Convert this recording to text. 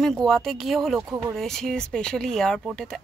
আমি গোয়াতে গিয়েও লক্ষ্য করেছি, স্পেশালি এয়ারপোর্টে।